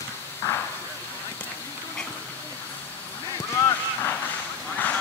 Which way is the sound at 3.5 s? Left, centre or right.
Left.